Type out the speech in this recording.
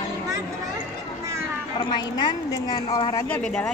Permainan dengan olahraga beda lagi.